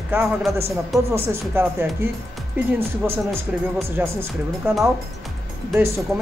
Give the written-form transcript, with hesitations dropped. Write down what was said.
Carro, agradecendo a todos vocês que ficaram até aqui, pedindo se você não inscreveu, você já se inscreva no canal, deixe seu comentário.